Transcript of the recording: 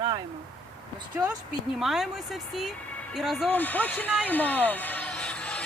Граємо. Ну що ж, піднімаємося всі і разом починаємо!